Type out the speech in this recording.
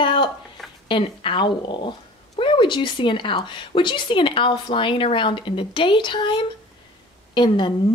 About an owl? Where would you see an owl? Would you see an owl flying around in the daytime, in the